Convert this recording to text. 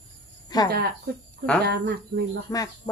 ค่ะ คุณตามักแม่นบ่ มัก